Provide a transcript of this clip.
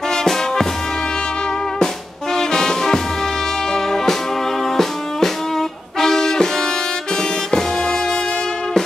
(no speech)